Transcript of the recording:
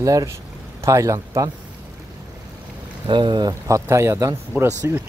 Tayland'dan, Pattaya'dan. Burası 3.